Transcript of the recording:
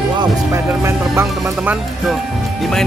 Wow, Spider-Man terbang teman-teman. Tuh, dimain.